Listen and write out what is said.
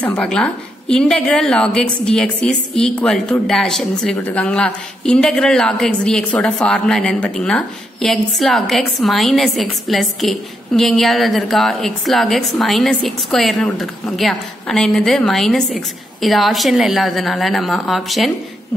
பார்க்கலாம். Integral log x dx is equal to dash அப்படின்னு சொல்லி கொடுத்துருக்காங்களா? Integral log x dx ஓட ஃபார்முலா என்னன்னு பார்த்தீங்கன்னா x log x minus x plus k. இங்கே எங்கேயாவது அது இருக்கா? X log x minus x ஸ்கொயர்னு கொடுத்துருக்காங்க. ஓகே, ஆனால் என்னது? Minus X. இது ஆப்ஷன்ல இல்லாததுனால நம்ம ஆப்ஷன்